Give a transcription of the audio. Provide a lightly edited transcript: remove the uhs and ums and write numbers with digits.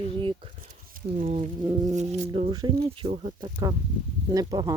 Рік. Ну, дуже нічого така непогана.